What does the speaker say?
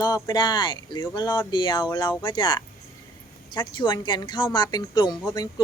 รอบก็ได้ หรือว่ารอบเดียวเราก็จะ ชักชวนกันเข้ามาเป็นกลุ่มพอเป็นกลุ่ม